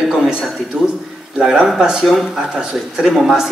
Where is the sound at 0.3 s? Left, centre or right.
Centre.